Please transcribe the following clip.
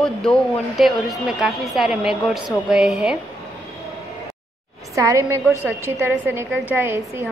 दो वुंड थे और उसमें काफ़ी सारे मैगोट्स हो गए हैं। सारे मैगोट्स अच्छी तरह से निकल जाए ऐसी।